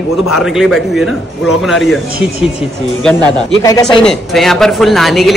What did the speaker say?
वो तो बाहर निकले बैठी हुई है ना, व्लॉग बना रही है। छी छी छी छी, गंदा था। ये काय का साइन है? तो यहाँ पर फुल नहाने के लिए।